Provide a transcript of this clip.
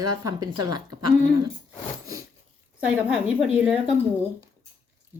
แล้วทำเป็นสลัดกับผักนั้น ใส่กับผักนี้พอดีเลยแล้วก็หมู